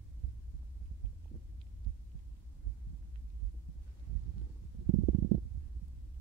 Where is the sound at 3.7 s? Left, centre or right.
Right.